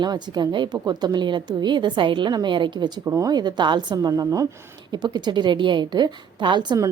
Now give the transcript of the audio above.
வச்சுக்கோங்க. இப்போ கொத்தமல்லியில் தூவி இதை சைடில் நம்ம இறக்கி வச்சுக்கிடுவோம். இதை தால்சம் பண்ணணும். இப்போ கிச்சடி ரெடி ஆகிட்டு தால்சம்.